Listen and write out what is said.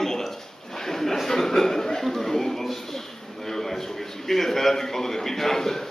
Robert. Ja, und wenn's, naja, nein, ich sag jetzt, ich bin nicht feiertig, kann ich nicht mitmachen.